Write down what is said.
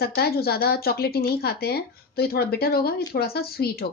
सकता है जो ज़्यादा चॉकलेटी नहीं खाते हैं, तो ये थोड़ा बिटर होगा, ये थोड़ा सा स्वीट होगा।